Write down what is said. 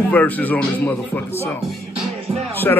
Verses on this motherfucking song. Shout